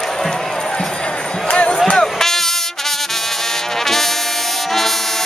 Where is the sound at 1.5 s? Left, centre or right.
Left.